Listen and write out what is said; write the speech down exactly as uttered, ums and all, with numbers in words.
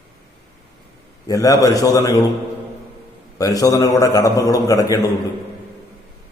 എല്ലാ പരിശോധനകളും പരിശോധനകളുടെ കടമ്പകളും കടക്കേണ്ടതുണ്ട്.